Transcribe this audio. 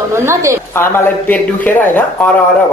हुनुहुन्न। त्यही आमालाई पेट दुखेर हैन अर अर।